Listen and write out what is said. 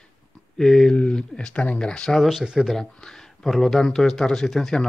Están engrasados, etcétera. Por lo tanto, esta resistencia no